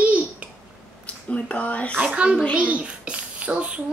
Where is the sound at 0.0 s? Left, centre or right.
Right.